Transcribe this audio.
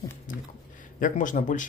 Як можна більше.